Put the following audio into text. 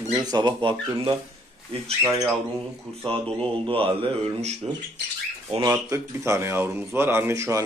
Bugün sabah baktığımda ilk çıkan yavrumuzun kursağı dolu olduğu halde ölmüştü. Onu attık. Bir tane yavrumuz var. Anne şu an